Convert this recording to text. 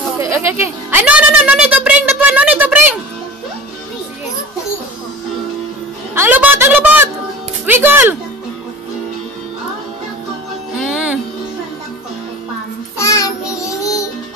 Okay. Ay, no, no need to bring that one. No need to bring. Ang lubot, ang lubot. Wiggle.